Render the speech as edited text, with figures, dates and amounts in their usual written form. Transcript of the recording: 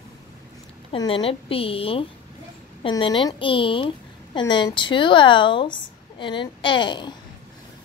And then a B, and then an E, and then two L's, and an A.